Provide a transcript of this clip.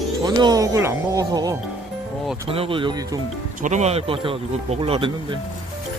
저녁을 안 먹어서 저녁을 여기 좀 저렴할 것 같아가지고 먹으려고 그랬는데.